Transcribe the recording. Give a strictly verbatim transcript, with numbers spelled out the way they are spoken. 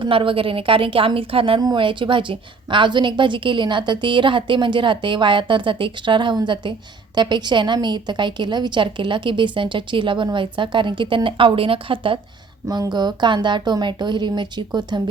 उरणार वगैरे नाही, कारण की आम्ही खाणार मुळ्याची भाजी. अजून एक भाजी केली ना तर ती राहते म्हणजे राहते, वाया तर जाते, एक्स्ट्रा राहून जाते. त्यापेक्षा आहे ना मी इथं काय केलं, विचार केला की बेसनच्या चिला बनवायचा, कारण की त्यांना आवडीनं खातात. मग कांदा, टोमॅटो, हिरवी मिरची, कोथिंबीर.